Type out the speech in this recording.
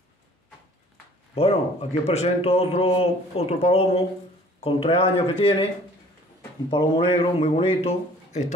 Bueno, aquí os presento otro palomo con 3 años que tiene, un palomo negro muy bonito.